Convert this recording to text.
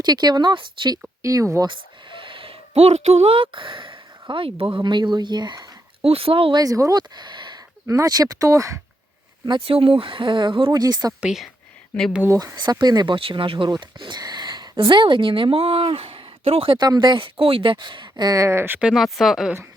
Тільки в нас чи і у вас. Портулак, хай Бог милує. Услав весь город, начебто на цьому городі й сапи не було. Сапи не бачив наш город. Зелені нема, трохи там де койде шпинат.